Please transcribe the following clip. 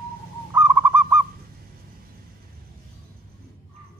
(no speech)